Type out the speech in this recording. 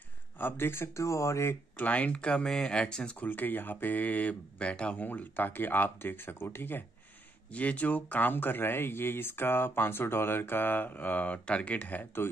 आप देख सकते हो। और एक क्लाइंट का मैं एडसेंस खुल के यहाँ पे बैठा हूँ ताकि आप देख सको, ठीक है। ये जो काम कर रहा है ये इसका $500 का टारगेट है, तो।